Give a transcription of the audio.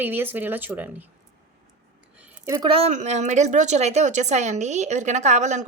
Previous వీడియోలో చూడండి. ఇవి కూడా మిడిల్ బ్రోచర్ అయితే వచ్చేసాయండి. ఎవరికైనా కావాలనుకుంటే.